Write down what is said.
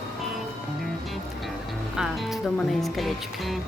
А, тут у мене є колечки.